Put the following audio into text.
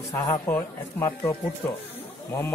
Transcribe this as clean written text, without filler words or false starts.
চাহাকৰ একমাত্ৰ পুত্ৰ।